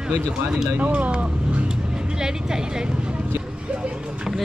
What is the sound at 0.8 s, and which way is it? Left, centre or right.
Speech, right.